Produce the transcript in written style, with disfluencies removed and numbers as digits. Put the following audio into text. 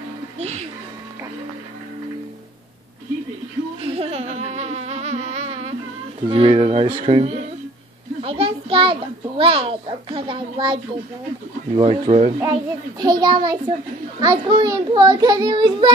Did you eat an ice cream? I just got red because I liked it red. You liked red? I just take out my sword. I was going in pool because it was red.